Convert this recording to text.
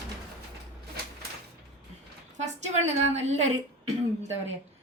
first one ഇതാ നല്ലൊരു എന്താ പറയുക,